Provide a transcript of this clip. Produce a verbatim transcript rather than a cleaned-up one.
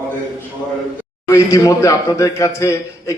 ইতিমধ্যে আপনাদের কাছে।